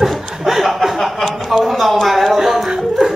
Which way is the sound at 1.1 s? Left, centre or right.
Centre.